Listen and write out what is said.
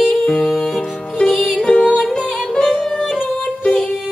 พี่นอนแนบเนื้อนวลเยี